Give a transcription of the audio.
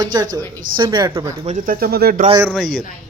Semi automatic, म्हणजे त्याच्यामध्ये dryer नाही आहेत. नाही.